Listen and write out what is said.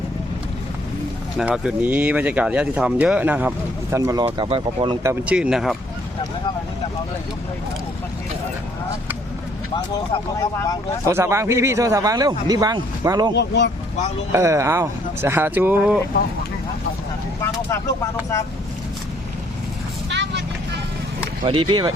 นะครับ จุดนี้บรรยากาศญาติธรรมเยอะนะครับ ท่านมารอกราบไหว้ขอพรหลวงตาบุญชื่นนะครับ โทรศัพท์วางพี่โทรศัพท์วางเร็วรีบวางวางลง วางลง เออเอาสาธุ วางโทรศัพท์ลูกวางโทรศัพท์ สวัสดีพี่。